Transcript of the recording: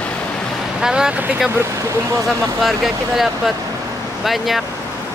Karena ketika berkumpul sama keluarga kita dapat banyak.